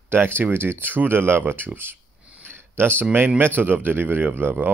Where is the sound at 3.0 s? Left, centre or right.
Right.